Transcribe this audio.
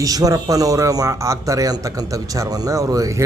ಈಶ್ವರಪ್ಪನವರ ಆಗ್ತಾರೆ ಅಂತಕ್ಕಂಥ ವಿಚಾರವನ್ನು ಅವರು.